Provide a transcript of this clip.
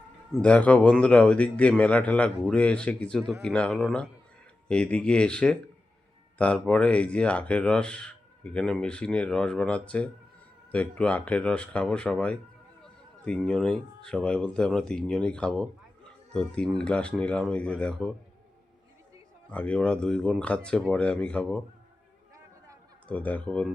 দেখো বন্ধুরা, ওই দিক দিয়ে মেলা ঠেলা ঘুরে এসে কিছু তো কিনা হলো না, এইদিকে এসে তারপরে এই যে আখের রস, এখানে মেশিনে রস বানাচ্ছে, তো একটু আখের রস খাবো সবাই, তিনজনেই, সবাই বলতে আমরা তিনজনেই খাবো। তো 3 গ্লাস নিলাম। এই যে দেখো, আগে ওরা দুই বোন খাচ্ছে, পরে আমি খাবো। তো দেখো বন্ধু।